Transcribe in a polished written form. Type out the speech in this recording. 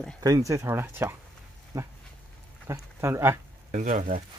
给你这头来抢，来，来站住！哎，人这有谁？